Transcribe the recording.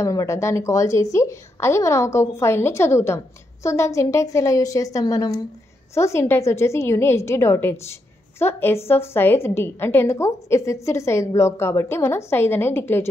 అనమాట. దాన్ని కాల్ చేసి అది మనం ఒక ఫైల్ని చదువుతాం. సో దాని సింటాక్స్ ఎలా యూజ్ చేస్తాం మనం? సో సింటాక్స్ వచ్చేసి unihd.h. So S of size d అంటే ఎందుకు fixed size black కాబట్టి మనం సైజ్ అనేది డిక్లేర్.